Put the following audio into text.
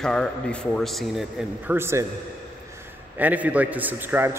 Car before seeing it in person. And if you'd like to subscribe